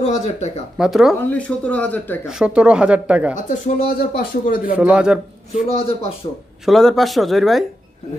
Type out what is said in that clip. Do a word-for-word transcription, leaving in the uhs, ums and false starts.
হাজার টাকা। মাত্র অনলি সতেরো হাজার টাকা। সতেরো হাজার টাকা। আচ্ছা, ষোলো হাজার পাঁচশো করে দিলাম। ষোলো হাজার। ষোলো হাজার পাঁচশো। ষোলো হাজার পাঁচশো জহির ভাই।